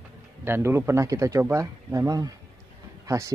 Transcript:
Dan dulu pernah kita coba, memang hasil.